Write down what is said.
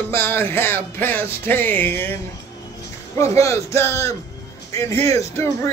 About 10:30. For the first time in history.